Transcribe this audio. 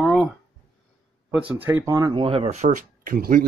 Put some tape on it, and we'll have our first completely